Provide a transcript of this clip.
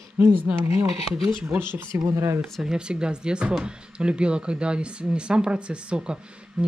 Ну, не знаю, мне вот эта вещь больше всего нравится. Я всегда с детства любила, когда не сам процесс сока, не